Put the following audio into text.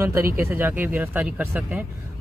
तरीके से जाके गिरफ्तारी कर सकते हैं।